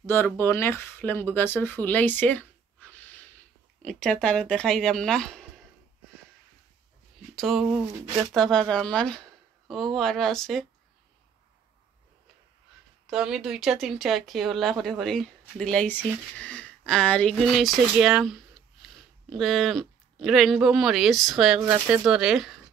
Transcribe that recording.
ধরবো, অনেক লেম্বু গাছর ফুল আইছে, ইটা তারে দেখাইরাম না। তো দেখতা পাররা আমার ও আরো আছে। তো আমি দুইটা তিনটা কি ওলা করি করি দিলাইছি। আর এগুন অইছে গিয়া রেইনবো মরিচ, কয়েক জাতে ধরে।